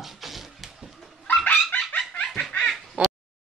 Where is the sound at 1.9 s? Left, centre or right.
Left.